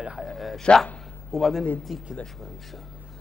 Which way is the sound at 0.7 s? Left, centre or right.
Left.